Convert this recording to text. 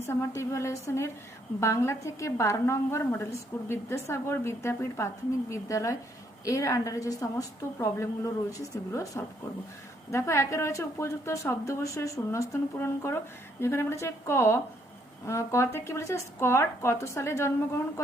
Summative ইভ্যালুয়েশনের Bangla থেকে 12 নম্বর model school Vidyasagar বিদ্যাপীঠ প্রাথমিক বিদ্যালয় এর আন্ডারে যে সমস্ত প্রবলেমগুলো রয়েছে সেগুলো সলভ করব। দেখো, একে রয়েছে উপযুক্ত শব্দ বসে শূন্যস্থান পূরণ করো, যেখানে বলেছে কতে কি বলেছে, স্কট কত সালে জন্মগ্রহণ